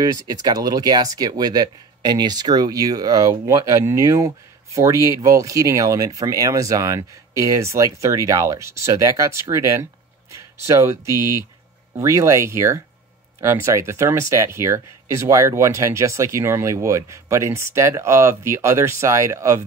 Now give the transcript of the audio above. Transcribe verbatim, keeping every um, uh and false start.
It's got a little gasket with it, and you screw you uh, one, a new forty-eight volt heating element from Amazon is like thirty dollars. So that got screwed in. So the relay here, I'm sorry, the thermostat here is wired one ten just like you normally would. But instead of the other side of